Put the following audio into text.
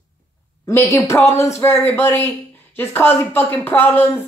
Making problems for everybody. Just causing fucking problems.